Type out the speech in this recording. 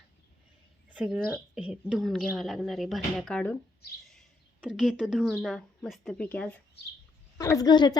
सगळं हे धुवून घ्यावं लागणार आहे भरण्या काढून. तर घेतो धुवून मस्तपैकी. आज आज घरच.